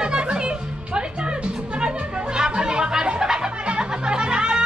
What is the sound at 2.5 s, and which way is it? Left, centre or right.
Music, right.